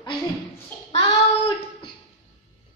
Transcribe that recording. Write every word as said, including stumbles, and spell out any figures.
Out.